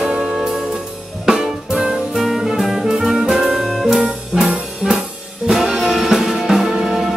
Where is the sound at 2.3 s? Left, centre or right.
Centre.